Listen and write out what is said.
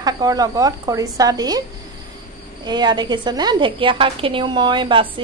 শাকৰ লগত খৰিচা দি। এয়া দেখিছেনে, ঢেকীয়া শাকখিনিও মই বাছি।